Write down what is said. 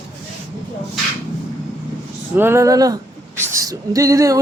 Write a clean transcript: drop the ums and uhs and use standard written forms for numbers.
La, la, la, la. Psst, hindi, hindi, hindi.